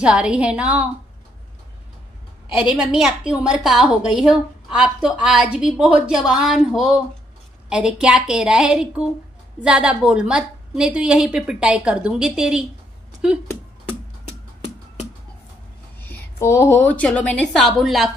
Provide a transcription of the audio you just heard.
जा रही है ना। अरे मम्मी आपकी उम्र कहाँ हो गई हो, आप तो आज भी बहुत जवान हो। अरे क्या कह रहा है रिकू, ज्यादा बोल मत, नहीं तो यहीं पे पिटाई कर दूंगी तेरी। ओहो चलो मैंने साबुन ला।